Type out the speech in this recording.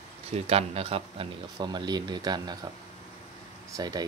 คือกันนะครับ อันนี้ก็ฟอร์มาลีนคือกันนะครับ ใส่ได้